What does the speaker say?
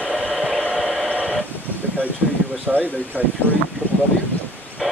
VK2 USA, VK3 W W.